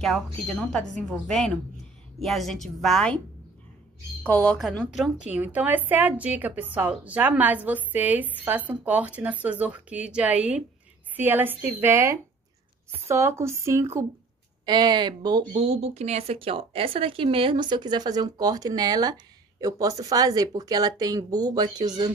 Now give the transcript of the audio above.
Que a orquídea não tá desenvolvendo, e a gente vai, coloca no tronquinho. Então, essa é a dica, pessoal. Jamais vocês façam corte nas suas orquídeas aí, se ela estiver só com 5 bulbo, que nem essa aqui, ó. Essa daqui mesmo, se eu quiser fazer um corte nela, eu posso fazer, porque ela tem bulbo aqui, os